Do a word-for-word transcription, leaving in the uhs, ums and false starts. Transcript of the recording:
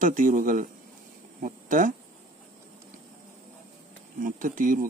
தீர்வுகள் மொத்த மொத்த தீர்வு.